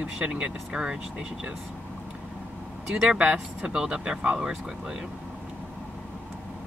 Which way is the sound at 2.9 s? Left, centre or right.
Right.